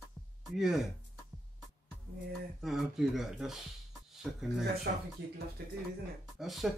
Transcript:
Yeah. Yeah. I'll do that. That's second nature. That's something you'd love to do, isn't it? That's second.